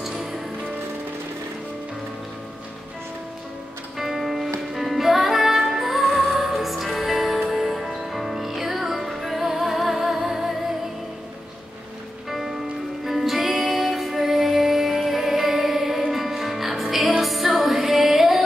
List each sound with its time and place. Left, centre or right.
0.0 s music: centre
4.0 s music: centre
12.3 s music: centre